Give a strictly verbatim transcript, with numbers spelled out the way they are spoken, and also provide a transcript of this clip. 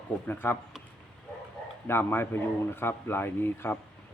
กบนะครับ ด้ามไม้พยูงนะครับ ลายนี้ครับ